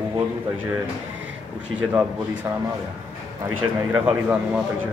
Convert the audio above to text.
Úvodu, takže určite dva body sa nám mali. Navyše sme vyhrávali 2-0, takže.